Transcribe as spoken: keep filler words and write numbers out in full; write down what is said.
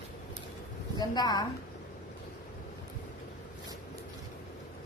Ganda ah.